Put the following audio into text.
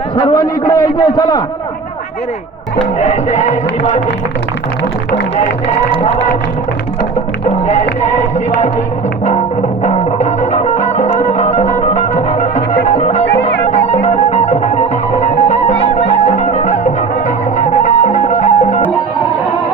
सर्वांनी इकडे यायचंय, चला.